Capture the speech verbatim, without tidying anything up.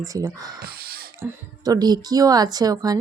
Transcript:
ছিল। তো ঢেকিও আছে ওখানে।